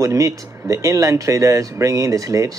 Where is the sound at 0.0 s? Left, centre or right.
Right.